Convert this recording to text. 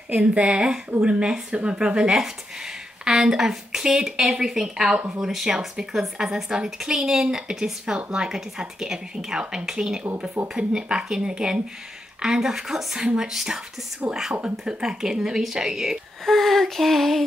In there, all the mess that my brother left. And I've cleared everything out of all the shelves because as I started cleaning, I just felt like I just had to get everything out and clean it all before putting it back in again. And I've got so much stuff to sort out and put back in. Let me show you. Okay,